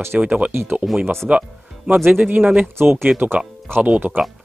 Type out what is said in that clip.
しておいた方がいいと思いますが、まあ、全体的なね、造形とか可動とか、